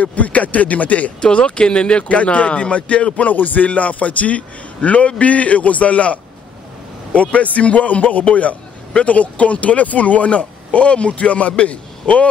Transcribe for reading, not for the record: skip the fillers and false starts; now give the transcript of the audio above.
Depuis 4 heures du matin. Tozokende nde kuna. 4 heures du matin mpona kozela Fatshi. Lobi ekozala opesi mbwa, mbwa koboya, mpe tokocontrôler foule wana. O mutu ya mabe o.